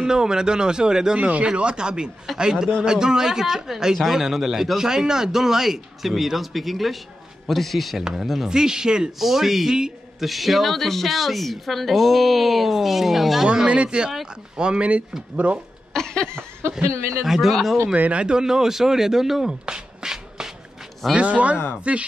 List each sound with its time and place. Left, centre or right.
0.0 s a man's voice: centre
1.2 s speech: right
1.5 s a man's voice: right
2.3 s a man's voice: centre
2.8 s a man's voice: centre
8.5 s a man's voice: centre
9.2 s speech: centre
13.7 s a man's voice: right
15.9 s a sound: centre
16.7 s speech: centre
17.9 s speech: right
18.2 s a man's voice: centre
19.6 s beatboxing: centre
21.2 s speech: right